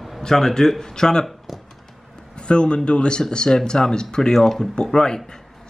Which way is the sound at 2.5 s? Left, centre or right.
Left.